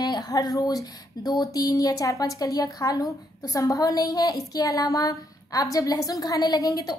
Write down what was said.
हर रोज़ 2-3 या 4-5 कलियां खा लूँ तो संभव नहीं है। इसके अलावा आप जब लहसुन खाने लगेंगे तो